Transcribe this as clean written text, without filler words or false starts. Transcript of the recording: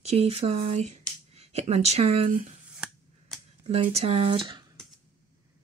Cutiefly, Hitmonchan, Lotad.